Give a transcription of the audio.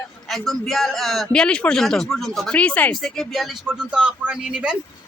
একদম 42 পর্যন্ত। 42 পর্যন্ত, মানে Free size। থেকে 42 পর্যন্ত আপনারা নিয়ে নেবেন।